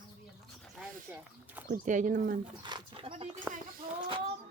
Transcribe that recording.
กุญแจอยู่น้ำมัน สวัสดีปีใหม่ครับผม